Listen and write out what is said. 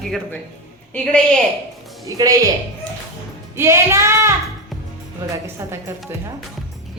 करतोय. इकडे ये, इकडे ये, ये ना. बघा कसं आता करतोय हा.